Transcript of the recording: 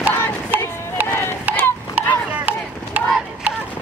5, 6, 7, 8, 9, 10, 11.